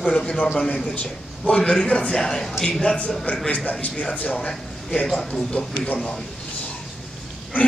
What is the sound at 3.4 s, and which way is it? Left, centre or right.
Speech, left.